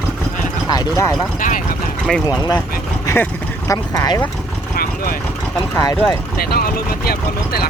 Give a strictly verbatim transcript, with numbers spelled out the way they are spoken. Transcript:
ได้นะครับ ถ่ายดูได้ปะ ได้ครับได้ ไม่หวงนะ ไม่ ทำขายปะ ทำด้วย ทำขายด้วย แต่ต้องเอารถมาเทียบเพราะรถแต่ละ